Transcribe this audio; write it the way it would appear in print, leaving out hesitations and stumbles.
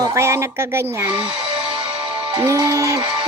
Kaya nagkaganyan. Ni.